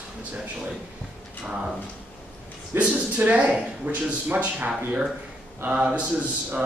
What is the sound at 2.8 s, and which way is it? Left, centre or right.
A man's voice, right.